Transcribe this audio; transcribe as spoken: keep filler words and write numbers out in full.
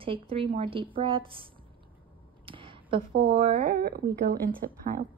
Take three more deep breaths before we go into pile